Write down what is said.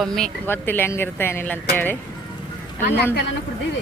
ಒಮ್ಮೆ ಗೊತ್ತಿಲ್ಲ ಹೆಂಗಿರುತ್ತೆ ಏನಿಲ್ಲ ಅಂತೇಳಿ. ಅಲ್ಲಿ ಮುಂದೆ. ಕುಡ್ದೀವಿ.